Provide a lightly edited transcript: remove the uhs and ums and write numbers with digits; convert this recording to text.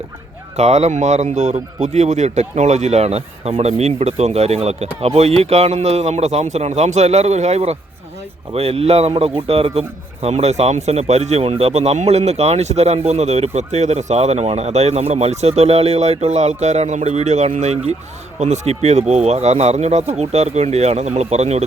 കാലം മാറുന്തോറും പുതിയ പുതിയ ടെക്നോളജിയിലാണ് നമ്മുടെ മീൻപിടുത്തവും കാര്യങ്ങളൊക്കെ. അപ്പോൾ ഈ കാണുന്നത് നമ്മുടെ സാംസണാണ്. സാംസൺ, എല്ലാവർക്കും ഒരു ഹായ് പറ. അപ്പോൾ എല്ലാ നമ്മുടെ കൂട്ടുകാർക്കും നമ്മുടെ സാംസനെ പരിചയമുണ്ട്. അപ്പോൾ നമ്മളിന്ന് കാണിച്ചു തരാൻ പോകുന്നത് ഒരു പ്രത്യേകതരം സാധനമാണ്. അതായത് നമ്മുടെ മത്സ്യത്തൊഴിലാളികളായിട്ടുള്ള ആൾക്കാരാണ് നമ്മുടെ വീഡിയോ കാണുന്നതെങ്കിൽ ഒന്ന് സ്കിപ്പ് ചെയ്ത് പോവുക. കാരണം അറിഞ്ഞൂടാത്ത കൂട്ടുകാർക്ക് വേണ്ടിയാണ് നമ്മൾ പറഞ്ഞു.